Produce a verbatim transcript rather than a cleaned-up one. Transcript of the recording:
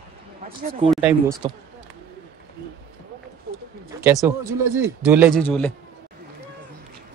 School time दोस्तों, कैसे हो? झूले जी झूले जी झूले।